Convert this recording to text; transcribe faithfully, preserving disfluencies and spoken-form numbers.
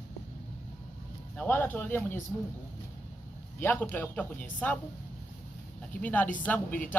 Na wala tunalia Mwenyezi Mungu yako tutayakuta kwenye hesabu, lakini mimi na hadithi zangu mbili.